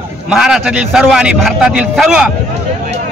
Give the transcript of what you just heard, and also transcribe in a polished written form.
महाराष्ट्रातील सर्व आणि भारतातील सर्व.